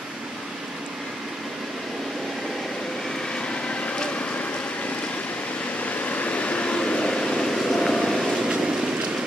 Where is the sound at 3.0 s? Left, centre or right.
Centre.